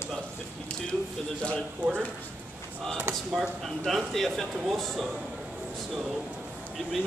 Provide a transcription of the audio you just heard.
About 52 for the dotted quarter. It's marked Andante affettuoso. So anybody